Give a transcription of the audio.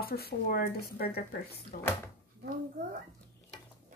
Offer for this burger first. Burger?